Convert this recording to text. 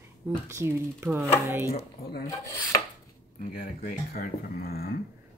Cutie pie. Oh, hold on. I got a great card from Mom.